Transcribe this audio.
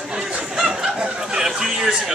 Okay, a few years ago.